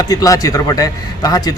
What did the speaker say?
तिथला हा चित्रपट आहे. तर हा चित्रपट.